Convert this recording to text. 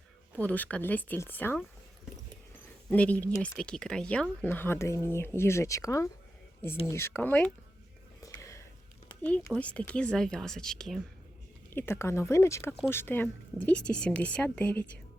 Подушка для стільця. Нерівні ось такі края, нагадує мені їжачка з ніжками. І ось такі зав'язочки. І така новиночка коштує 279.